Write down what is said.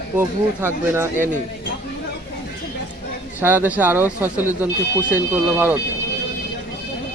প্রভু থাকবে না অ্যানি। সারা দেশে আরও 46 জনকে পুশইন করল ভারত।